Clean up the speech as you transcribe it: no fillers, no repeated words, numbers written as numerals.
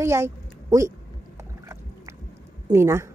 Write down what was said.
ใหญ่ อุ๊ย นี่นะ